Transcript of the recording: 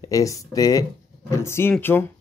El cincho.